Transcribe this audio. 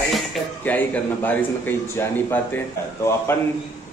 बारिश का क्या ही करना, बारिश में कहीं जा नहीं पाते। तो अपन।